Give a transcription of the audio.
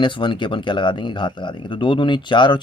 -1 की अपन क्या लगा देंगे, घात लगा देंगे। तो 2 दूनी 4 और